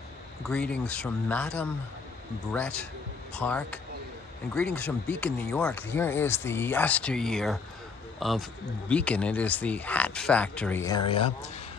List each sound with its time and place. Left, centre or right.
0.5 s speech: centre
2.5 s speech: centre